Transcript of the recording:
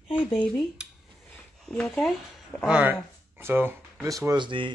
Hey, baby. You okay? All right. So this was the